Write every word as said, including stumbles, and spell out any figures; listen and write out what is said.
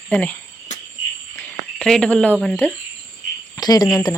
ತಾನೆ trade full ಬಂದು trade ನಂತನ.